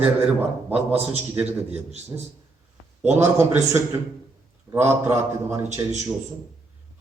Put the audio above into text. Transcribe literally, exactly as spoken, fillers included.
Giderleri var. Basınç gideri de diyebilirsiniz. Onları komple söktüm. Rahat rahat dedim hani içeri şey olsun.